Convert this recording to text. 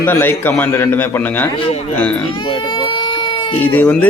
Like comment ரெண்டுமே பண்ணுங்கள். இது வந்து.